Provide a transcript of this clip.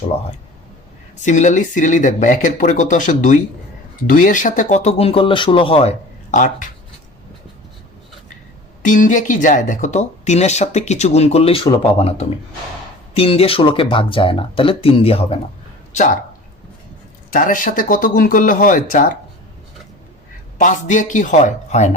16 হয়। Similarly serially দেখবা, একের পরে কত আসে? 2। দুইয়ের সাথে কত গুণ করলে 16 হয়? 8। 3 দিয়ে কি যায় দেখো তো? 3-এর সাথে কিছু গুণ করলেই 16 পাবা না তুমি। 3 দিয়ে 16কে ভাগ যায় না, তাহলে 3 দিয়ে হবে না। 4, 4-এর সাথে কত গুণ করলে হয় 4? 5 দিয়ে কি হয়? হয় না।